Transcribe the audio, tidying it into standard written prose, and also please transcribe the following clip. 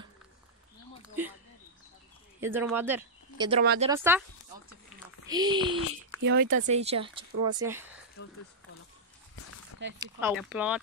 E dromader. E dromader asta? Ia uitați aici ce frumos e. Au plouat.